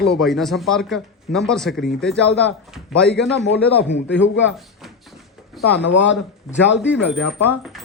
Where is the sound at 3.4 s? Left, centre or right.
Left.